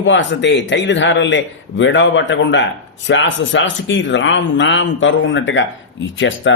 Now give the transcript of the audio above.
ఉపాసతే తైలధారలే విడవబట్టకుండా శ్వాస శ్వాసకి రామ్ నామ్ కరువు ఉన్నట్టుగా ఇచ్చేస్తారు.